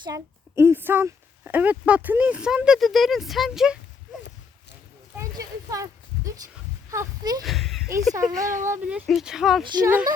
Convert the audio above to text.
İnsan. Evet, Batın insan dedi Derin, sence? Bence üç harfli insanlar olabilir. Üç harfli. Şu anda.